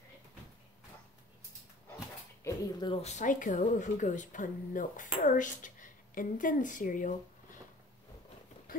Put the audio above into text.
A little psycho who goes put milk first and then the cereal.